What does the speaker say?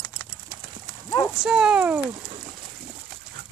Goed zo.